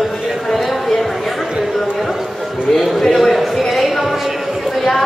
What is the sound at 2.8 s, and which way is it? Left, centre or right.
Speech, centre.